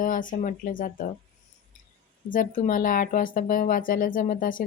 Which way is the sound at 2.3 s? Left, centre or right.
Left.